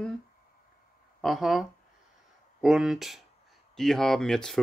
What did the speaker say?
Aha. Und die haben jetzt